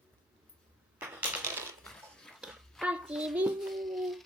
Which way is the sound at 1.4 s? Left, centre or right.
Right.